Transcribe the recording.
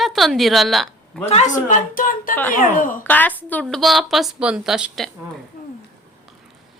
ತಂದಿರಲ್ಲ. ಕಾಸು ಬಂತು ಅಂತಾನೆ ಹೇಳು. ಕಾಸು ದುಡ್ಡು ವಾಪಸ್ ಬಂತು ಅಷ್ಟೆ. ಹ್ಞೂ.